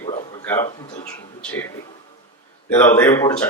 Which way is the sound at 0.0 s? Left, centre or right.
Centre.